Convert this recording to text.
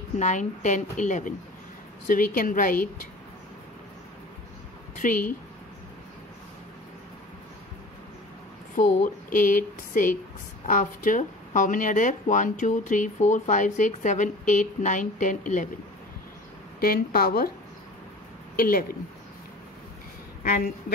9, 10, 11. So we can write 3, 4, 8, 6 after how many are there? 1, 2, 3, 4, 5, 6, 7, 8, 9, 10, 11. 10 power 11. And